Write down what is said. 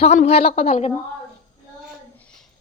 ভৰাই লওক ভালকে।